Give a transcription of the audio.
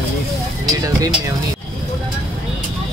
ये डल गई मेयोनीज।